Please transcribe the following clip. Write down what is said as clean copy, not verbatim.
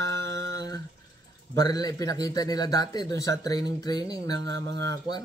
Baril na ipinakita nila dati doon sa training-training ng mga kwan.